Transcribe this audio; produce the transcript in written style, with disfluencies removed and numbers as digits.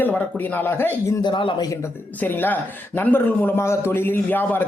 வரக்கூடிய நாளாக இந்த நாள் அமைகின்றது. சரிங்களா? நண்பர்கள் மூலமாக தொழிலில் வியாபாரத்தில்.